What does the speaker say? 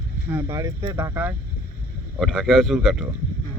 হ্যাঁ, বাড়িতে, ঢাকায়। ও, ঢাকায় চুল কাটো?